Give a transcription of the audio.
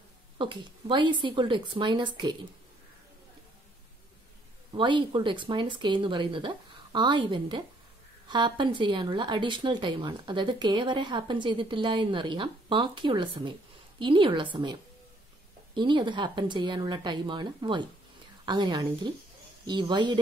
Okay, y is equal to x minus k. Y equal to x minus k എന്ന് പറയുന്നത് ആ event happen ചെയ്യാനുള്ള additional ടൈമാണ്. അതായത് കെ വരെ ഹാപ്പൻ ചെയ്തിട്ടില്ല എന്നറിയാം, ബാക്കിയുള്ള സമയം, ഇനിയുള്ള സമയം, ഇനി അത് ഹാപ്പൻ ചെയ്യാനുള്ള ടൈമാണ് വൈ. അങ്ങനെയാണെങ്കിൽ ഈ വൈയുടെ